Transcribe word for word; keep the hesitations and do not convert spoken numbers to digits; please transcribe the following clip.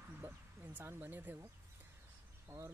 इंसान बने थे वो। और।